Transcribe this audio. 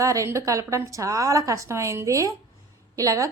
రెండు కలపడానికి చాలా కష్టమైంది. ఇలాగా.